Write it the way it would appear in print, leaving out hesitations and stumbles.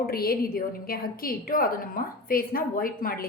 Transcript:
Powder ಏನಿದೆಯೋ ನಿಮಗೆ ಅಕ್ಕಿ ಹಿಟ್ಟು, ಅದು ನಮ್ಮ ಫೇಸ್ನ ವೈಟ್ ಮಾಡಲಿಕ್ಕೆ.